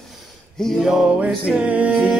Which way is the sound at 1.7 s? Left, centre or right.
Right.